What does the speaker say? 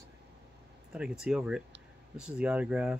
Thought I could see over it. This is the autograph.